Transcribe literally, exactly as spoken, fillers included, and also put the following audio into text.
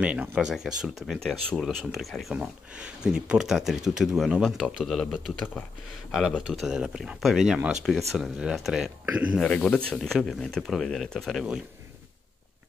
Meno, cosa che è assolutamente assurdo su un precarico mod. Quindi portateli tutte e due a novantotto dalla battuta qua alla battuta della prima. Poi veniamo alla spiegazione delle altre regolazioni che ovviamente provvederete a fare voi.